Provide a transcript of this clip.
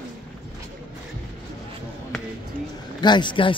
Guys, guys.